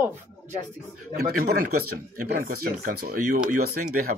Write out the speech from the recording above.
Of justice. Important question, Counsel. You are saying they have